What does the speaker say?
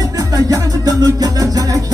De yarım dönüp gelecek.